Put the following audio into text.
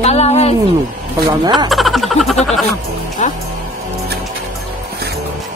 Kalami. Ha?